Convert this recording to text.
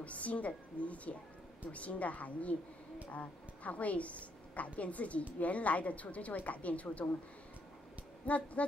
新的理解，有新的含义，他会改变自己原来的初衷，就会改变初衷了。那。